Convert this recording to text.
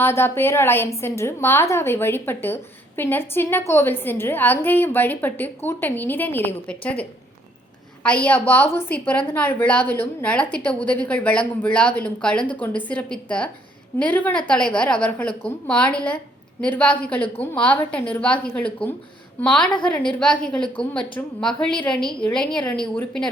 மாதா பேராலயம் சென்று மாதாவை வழிபட்டு பின்னர் சின்ன கோவில் சென்று அங்கேயும் வழிபட்டு கூட்டம் இனிதே நிறைவு பெற்றது. ஐயா வஉசி பிறந்தநாள் விழாவிலும் நலத்திட்ட உதவிகள் வழங்கும் விழாவிலும் கலந்து கொண்டு சிறப்பித்த நிறுவன தலைவர் அவர்களுக்கும் மாநில நிர்வாகிகளுக்கும் மாவட்ட நிர்வாகிகளுக்கும் மாநகர நிர்வாகிகளுக்கும் மற்றும் மகளிர் அணி, இளைஞர் அணி உறுப்பினர்.